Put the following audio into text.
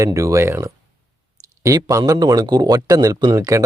രൂപയാണ്. ഈ 12 മണിക്കൂർ ഒറ്റ നിൽപ്പ് നിൽക്കേണ്ട.